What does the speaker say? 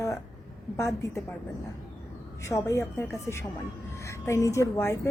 বাদ দিতে পারবেন না, সবাই আপনার কাছে সমান। তাই নিজের ওয়াইফের।